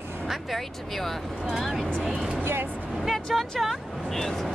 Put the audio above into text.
I'm very demure. You are indeed. Yes. Now, John John? Yes.